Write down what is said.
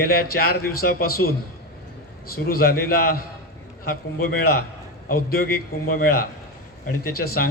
गेल्या 4 दिवसापासून सुरू झालेला हा कुंभमेळा, औद्योगिक कुंभमेळा आणि त्याच्या.